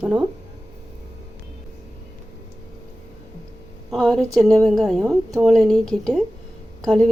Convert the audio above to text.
6 சின்ன வெங்காயம் தோலை நீக்கிட்டு கழுவி.